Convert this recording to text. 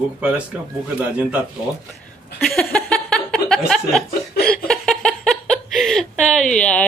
Parece que a boca da Dina tá torta. É sério. Ai, ai.